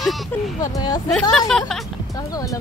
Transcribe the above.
Parehas na tayo. Kaso walang